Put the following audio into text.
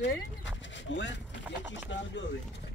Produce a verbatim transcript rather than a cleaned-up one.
وين؟ یکیش تا دوه.